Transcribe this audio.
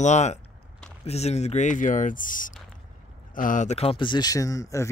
A lot visiting the graveyards, the composition of